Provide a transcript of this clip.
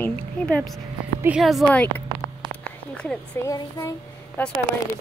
Hey, Bebs. Because, like, you couldn't see anything. That's why I wanted to